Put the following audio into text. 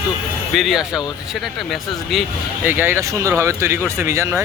বেরিয়ে আসা উচিত, সেটা একটা মেসেজ নিয়ে এই গাড়িটা সুন্দরভাবে তৈরি করছে মিজান ভাই।